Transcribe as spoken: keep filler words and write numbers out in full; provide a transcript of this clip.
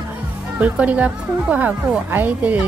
볼거리가 풍부하고 아이들